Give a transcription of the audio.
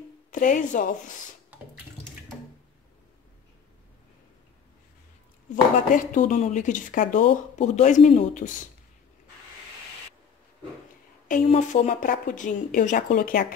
3 ovos. Vou bater tudo no liquidificador por 2 minutos. Em uma forma para pudim, eu já coloquei a